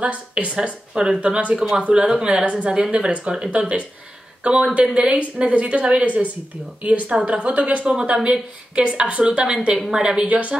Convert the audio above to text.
Esas, por el tono así como azulado que me da la sensación de frescor. Entonces, como entenderéis, necesito saber ese sitio. Y esta otra foto que os pongo también, que es absolutamente maravillosa.